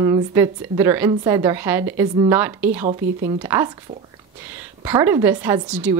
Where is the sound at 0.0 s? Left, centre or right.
Centre.